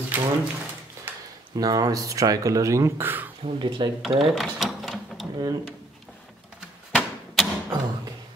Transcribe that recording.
One. Now it's tricolor ink. Hold it like that and okay.